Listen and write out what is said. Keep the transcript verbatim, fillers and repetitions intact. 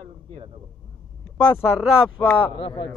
Pasa Rafa.